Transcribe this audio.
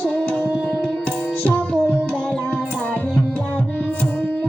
সকল বেলা তারি লাগি।